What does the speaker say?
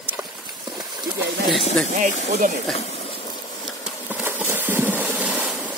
Figyelj, megy, oda megy.